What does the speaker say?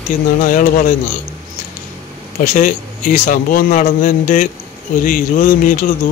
എന്നാണ് അയാൾ പറയുന്നത്. പക്ഷേ ഈ സംഭവം നടന്നതിന്റെ ഒരു 20 മീറ്റർ.